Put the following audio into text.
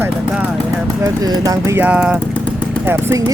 ส่ตะกร้านะครับ ก็คือนางพญา แอบซิ่ง